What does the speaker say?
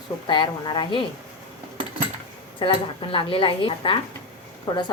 Soup तयार होणार आहे. चला, झाकण लागलेलं आहे. आता थोडासा.